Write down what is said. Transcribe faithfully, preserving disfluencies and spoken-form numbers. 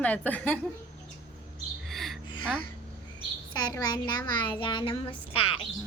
म्हणायचं हा? सर्वांना माझा नमस्कार.